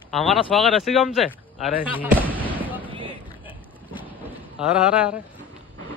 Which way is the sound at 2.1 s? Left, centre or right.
Centre.